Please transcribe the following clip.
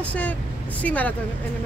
Σήμερα το.